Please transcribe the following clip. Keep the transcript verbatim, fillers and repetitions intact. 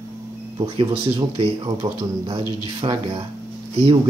Porque vocês vão ter a oportunidade de fragar. Eu.